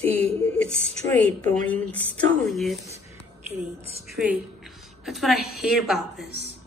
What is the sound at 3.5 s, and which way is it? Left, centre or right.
Speech, centre.